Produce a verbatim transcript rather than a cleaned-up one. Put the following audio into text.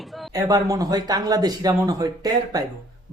এবার মনে হয় বাংলাদেশিরা মনে হয় টের পাইব।